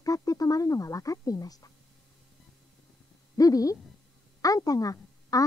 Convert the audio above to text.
かって止まるのが分かっていました。ルビー、あんたがア